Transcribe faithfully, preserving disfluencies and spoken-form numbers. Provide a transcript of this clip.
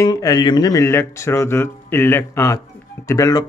Aluminum electrode elect, 아, develop.